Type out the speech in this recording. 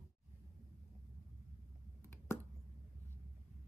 (no speech)